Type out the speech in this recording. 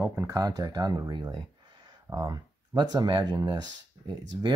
Open contact on the relay. Let's imagine this. It's very